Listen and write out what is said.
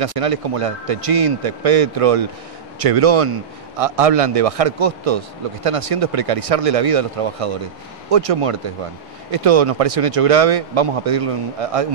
Multinacionales como la Techint, Tecpetrol, Chevron, hablan de bajar costos, lo que están haciendo es precarizarle la vida a los trabajadores. 8 muertes van. Esto nos parece un hecho grave, vamos a pedirle un